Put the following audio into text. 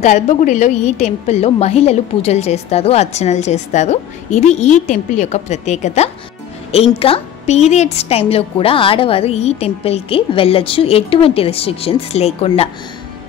గర్భగుడిలో ఈ టెంపుల్లో మహిళలు పూజలు చేస్తారు, అర్చనలు చేస్తారు. ఇది ఈ టెంపుల్ యొక్క ప్రత్యేకత. ఇంకా పీరియడ్స్ టైంలో కూడా ఆడవారు ఈ టెంపుల్కి వెళ్ళొచ్చు, ఎటువంటి రెస్ట్రిక్షన్స్ లేకుండా.